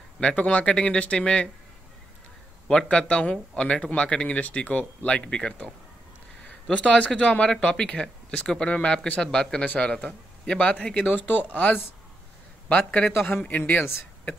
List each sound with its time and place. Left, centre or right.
0.2 s speech: centre
2.9 s speech: centre
6.7 s speech: centre